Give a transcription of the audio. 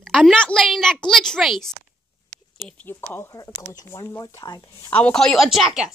I'm not letting that glitch race! If you call her a glitch one more time, I will call you a jackass!